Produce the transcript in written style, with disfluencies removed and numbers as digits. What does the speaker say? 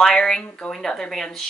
Flyering, going to other bands'